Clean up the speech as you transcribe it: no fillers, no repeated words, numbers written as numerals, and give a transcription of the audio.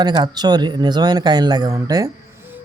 అచ్చం నిజమైన కాయిన్ లాగే ఉంటాయి.